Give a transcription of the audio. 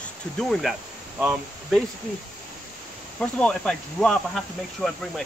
To doing that. Basically, first of all, if I drop, I have to make sure I bring my